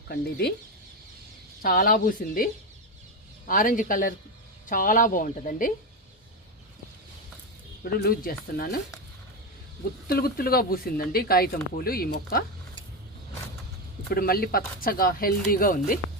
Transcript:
కండి ఇది చాలా పూసింది. ఆరెంజ్ కలర్ చాలా బాగుంటుందండి. ఇప్పుడు లూజ్ చేస్తున్నాను. గుత్తులు గుత్తులుగా పూసిందండి కాగితం పూలు ఈ మొక్క. ఇప్పుడు మళ్ళీ పచ్చగా హెల్దీగా ఉంది.